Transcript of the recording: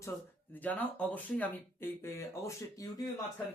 জানাও। অবশ্যই আমি এই অবশ্যই ইউটিউবের মাঝখানে।